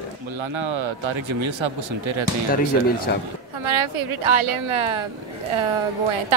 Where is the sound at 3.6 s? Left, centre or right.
Right.